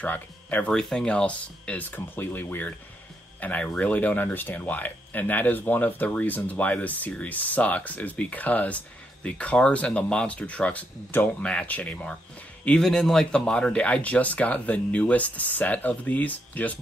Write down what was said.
Truck. Everything else is completely weird, and I really don't understand why. And that is one of the reasons why this series sucks, is because the cars and the monster trucks don't match anymore. Even in like the modern day, I just got the newest set of these, just